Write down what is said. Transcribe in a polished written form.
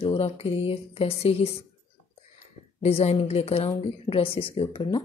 और आपके लिए वैसे ही डिज़ाइनिंग लेकर आऊँगी ड्रेसेस के ऊपर ना।